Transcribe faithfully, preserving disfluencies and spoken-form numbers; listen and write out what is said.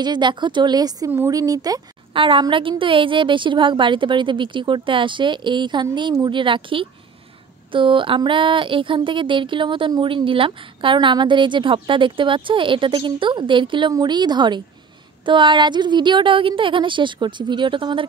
এই যে দেখো চলে এসেছি মুড়ি নিতে। আর আমরা কিন্তু এই যে বেশিরভাগ বাড়িতে বাড়িতে বিক্রি করতে আসে এইখান দিয়েই মুড়ি রাখি। তো আমরা এইখান থেকে দেড় কিলো মতন মুড়ি নিলাম, কারণ আমাদের এই যে ঢপটা দেখতে পাচ্ছ এটাতে কিন্তু দেড় কিলো মুড়িই ধরে। তো আর আজকের ভিডিওটাও কিন্তু এখানে শেষ করছি। ভিডিওটা তোমাদের।